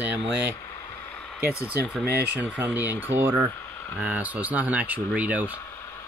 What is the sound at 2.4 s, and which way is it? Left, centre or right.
Speech, right.